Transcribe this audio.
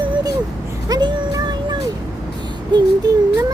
ดิ้งอะดิ้งน้อยน้อย ดิ้งดิ้งน้ำ.